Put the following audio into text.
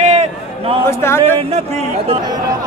नाम नबी।